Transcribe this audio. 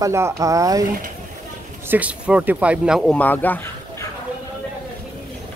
Pala ay 6:45 ng umaga.